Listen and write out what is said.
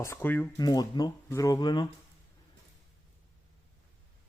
Краскою модно зроблено.